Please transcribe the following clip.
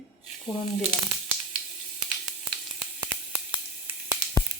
ফোড়ন দিলাম।